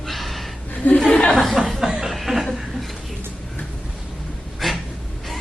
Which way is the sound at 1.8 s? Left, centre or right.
Centre.